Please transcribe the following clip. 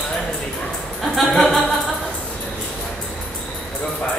แล้วก็ไฟ.